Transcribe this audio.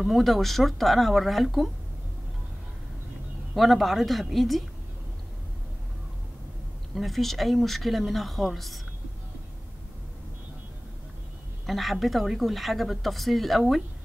البرمودا والشورت أنا هوريها لكم وأنا بعرضها بايدي، مفيش اي مشكلة منها خالص. أنا حبيت اوريكم الحاجة بالتفصيل الأول.